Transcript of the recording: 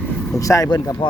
ลูกชายเพิ่นก็พอ